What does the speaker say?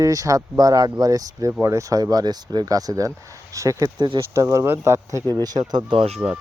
7 বার 8 বার spray পড়ে, 6 বার spray গাছে দেন, সেক্ষেত্রে চেষ্টা করবেন তার থেকে বেশি, অর্থাৎ 10 বার।